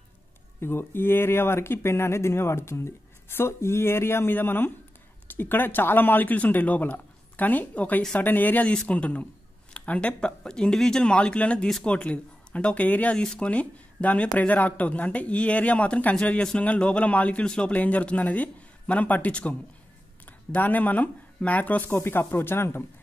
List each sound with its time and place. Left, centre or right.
0.6 s speech: left
4.3 s a man's voice: left
13.2 s a man's voice: centre; by 22.8 s left